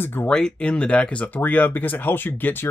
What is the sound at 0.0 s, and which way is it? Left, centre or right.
Speech, left.